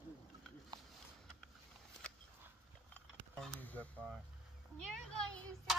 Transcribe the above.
Don't use that fire. You're going to use that.